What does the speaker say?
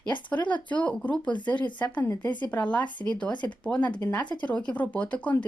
Я створила цю групу з рецептами, де зібрала свій досвід понад 12 років роботи.